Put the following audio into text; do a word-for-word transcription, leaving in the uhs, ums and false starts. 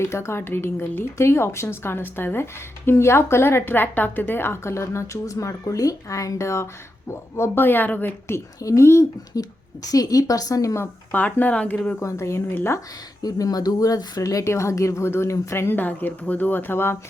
ಪಿಕ್ ಅ card ರೀಡಿಂಗಲ್ಲಿ three options ಕಾಣಿಸ್ತಾ ಇದೆ. ನಿಮ್ಗೆ ಯಾವ ಕಲರ್ ಅಟ್ರ್ಯಾಕ್ಟ್ ಆಗ್ತಿದೆ, ಆ ಕಲರ್ನ ಚೂಸ್ ಮಾಡ್ಕೊಳ್ಳಿ. ಆ್ಯಂಡ್ ಒಬ್ಬ ಯಾರೋ ವ್ಯಕ್ತಿ, ಎನಿ, ಸಿ, ಈ ಪರ್ಸನ್ ನಿಮ್ಮ ಪಾರ್ಟ್ನರ್ ಆಗಿರಬೇಕು ಅಂತ ಏನೂ ಇಲ್ಲ. ಇವ್ರು ನಿಮ್ಮ ದೂರದ ರಿಲೇಟಿವ್ ಆಗಿರ್ಬೋದು, ನಿಮ್ಮ ಫ್ರೆಂಡ್ ಆಗಿರ್ಬೋದು ಅಥವಾ.